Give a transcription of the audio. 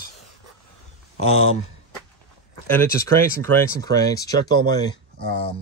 And it just cranks and cranks and cranks. Checked all my